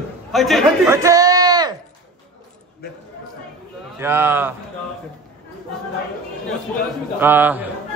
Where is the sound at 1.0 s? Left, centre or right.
Centre.